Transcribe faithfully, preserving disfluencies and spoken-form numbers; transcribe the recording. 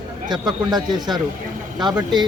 చెప్పకుండా చేశారు. కాబట్టి.